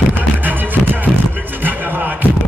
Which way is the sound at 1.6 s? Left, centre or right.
Right.